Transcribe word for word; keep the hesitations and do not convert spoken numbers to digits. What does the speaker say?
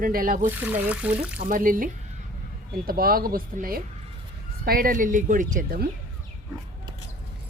చూడండి ఎలా పూస్తున్నాయో పూలు. అమర్ లిల్లీ ఎంత బాగా పూస్తున్నాయో. స్పైడర్ లిల్లీ కూడా ఇచ్చేద్దాము.